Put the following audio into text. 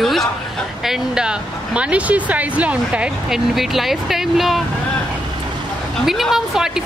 Huge and మనిషి సైజ్లో ఉంటాయి. అండ్ వీటి లైఫ్ టైంలో మినిమం 45.